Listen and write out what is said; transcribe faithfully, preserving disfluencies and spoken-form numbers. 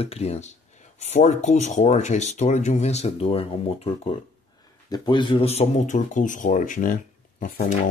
Criança. Ford Cosworth, a história de um vencedor, o motor. Depois virou só motor Cosworth, né? Na Fórmula.